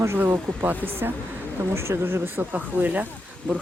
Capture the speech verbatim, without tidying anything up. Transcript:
Неможливо купатися, тому що дуже висока хвиля.